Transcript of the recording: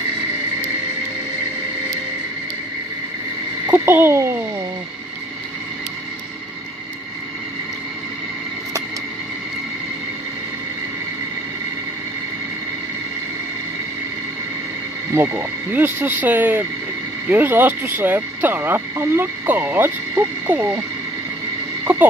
Kupo! Mogo, use us to save Tara from the gods. Kupo. Kupo.